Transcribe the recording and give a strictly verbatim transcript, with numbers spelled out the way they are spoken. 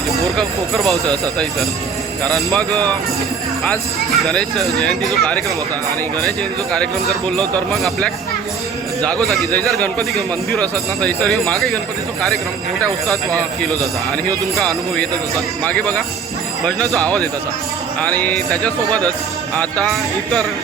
पोरका पोकर भावचं असं थंयसर. कारण मग अ, आज गणेश जयंतीचो कार्यक्रम होता आणि गणेश जयंतीचो कार्यक्रम जर बोललो तर मग आपल्या जागोजागी जैसर गणपती मंदिर असत ना, थंयसर ह्यो मागे गणपतीचो कार्यक्रम मोठ्या उत्साहात वा- केलो जाता आणि ह्यो तुमका अनुभव येतच असतात. मागे बघा, भजनाचो आवाज येत असा आणि त्याच्यासोबतच आता इतर.